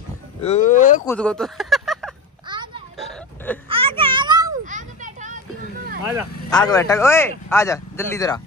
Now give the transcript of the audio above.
ओ, खुद को तो आगे बैठा, ओए आजा जल्दी जरा।